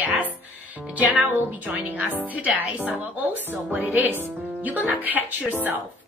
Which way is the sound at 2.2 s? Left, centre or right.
Right.